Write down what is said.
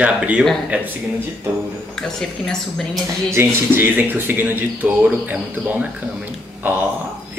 Abril é do signo de touro. Eu sei porque minha sobrinha é de... Gente, dizem que o signo de touro é muito bom na cama, hein? Ó.